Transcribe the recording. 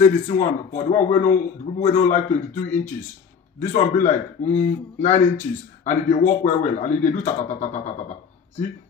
Say this one for the one wey no, the people wey no like 22 inches. This one be like 9 inches, and e dey work well well, and e dey do ta ta ta ta ta ta ta. See.